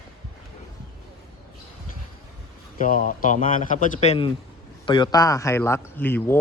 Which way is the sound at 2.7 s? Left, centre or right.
Left.